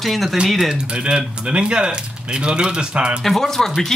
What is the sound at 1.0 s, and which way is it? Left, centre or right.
Speech, right.